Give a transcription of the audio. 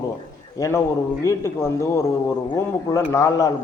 ஏன்னா ஒரு வீட்டுக்கு வந்து ஒரு ரூமுக்குள்ளே 4 4.